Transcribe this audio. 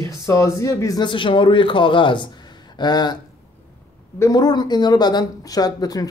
سازی business شما روی کاغذ. به مرور اینا رو بعدا شاید بتونیم.